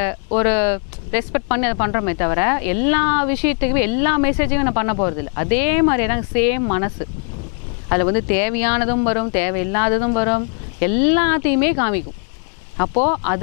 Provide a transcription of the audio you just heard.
ஒரு ரெஸ்பெக்ட் பண்ணி அதை பண்ணுறோமே தவிர எல்லா விஷயத்துக்குமே எல்லா மெசேஜையும் நான் பண்ண போகிறதில்ல. அதே மாதிரி தான் சேம் மனசு, அதில் வந்து தேவையானதும் வரும், தேவையில்லாததும் வரும், எல்லாத்தையுமே காமிக்கும். அப்போது.